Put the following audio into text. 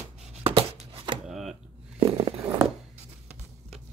That.